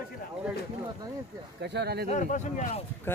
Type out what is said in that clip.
कशावर आले तुम्ही?